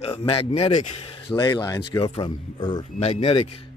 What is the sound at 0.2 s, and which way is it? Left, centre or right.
Speech, left.